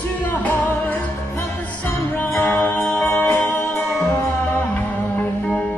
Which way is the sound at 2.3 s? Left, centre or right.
Left.